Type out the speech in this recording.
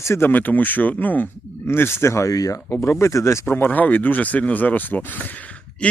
Тому що, ну, не встигаю я обробити, десь проморгав і дуже сильно заросло.